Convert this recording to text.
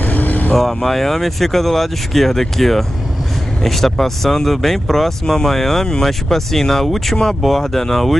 Ó, Miami fica do lado esquerdo aqui, ó. A gente tá passando bem próximo a Miami, mas tipo assim, na última borda,